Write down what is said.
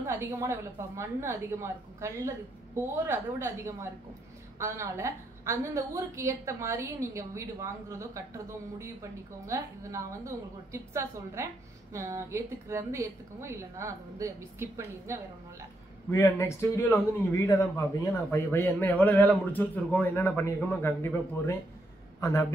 அதிகமான விலைப்பா, மண் அதிகமா இருக்கும், கல் போர் அதை விட அதிகமா இருக்கும். அதனால அந்தந்த ஊருக்கு ஏத்த மாதிரியே நீங்க வீடு வாங்குறதோ கட்டுறதோ முடிவு பண்ணிக்கோங்க. இது நான் வந்து உங்களுக்கு ஒரு டிப்ஸா சொல்றேன். ஏத்துக்கிறது ஏத்துக்கோங்க, இல்லைன்னா அதை வந்து அப்படி ஸ்கிப் பண்ணிருங்க, வேற ஒன்றும் இல்லை. நெக்ஸ்ட் வீடியோவில் வந்து நீங்கள் வீடை தான் பார்ப்பீங்க. நான் பையன் பையன் என்ன எவ்வளோ வேலை முடிச்சு வச்சிருக்கோம், என்னென்ன பண்ணியிருக்கோம்னு கண்டிப்பாக போடுறேன். அந்த.